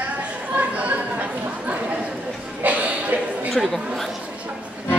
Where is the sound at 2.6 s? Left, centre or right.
Right.